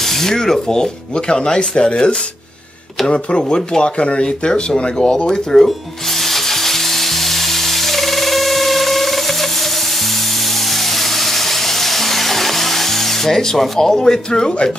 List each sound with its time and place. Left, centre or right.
0.0 s speech: centre; by 4.9 s left
4.9 s speech: left
6.1 s frying: centre
10.7 s music: centre
13.7 s a man's voice: centre